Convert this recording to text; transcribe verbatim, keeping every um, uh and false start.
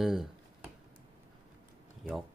อ ยก